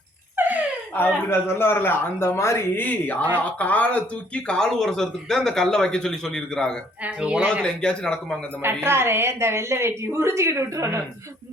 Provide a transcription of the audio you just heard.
அப்படி நான் சொல்ல வரல. அந்த மாதிரி காலை தூக்கி கால் உரசறதுக்கு தான் இந்த கல்லை வைக்க சொல்லி இருக்கிறாங்க. உலகத்துல எங்கேயாச்சும் நடக்குமாங்க இந்த மாதிரி? கட்டுறாரே இந்த வெள்ளை வேட்டி உறிஞ்சிக்கிட்டு விட்டுறணும்.